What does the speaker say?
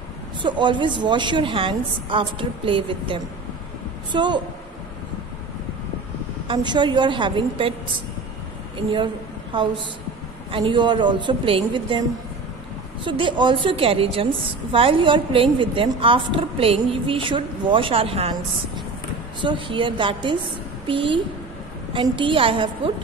So always wash your hands after play with them. So I'm sure you are having pets in your house and you are also playing with them. So they also carry germs. While you are playing with them, after playing we should wash our hands. So here that is P and T I have put.